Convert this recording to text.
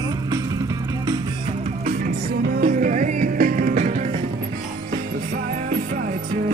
Summer rain, the firefighter.